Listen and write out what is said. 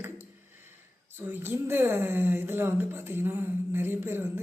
So இந்த இதில் வந்து பார்த்திங்கன்னா நிறைய பேர் வந்து.